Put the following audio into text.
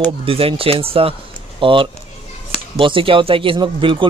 वो design change था। और बहुत से क्या होता है कि इसमें बिल्कुल।